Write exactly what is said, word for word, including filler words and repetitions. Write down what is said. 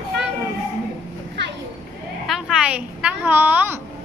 ตั้งไข่ ตั้งไข่ตั้งท้อง